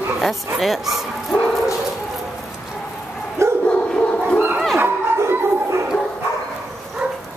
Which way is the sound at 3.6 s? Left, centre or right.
Centre.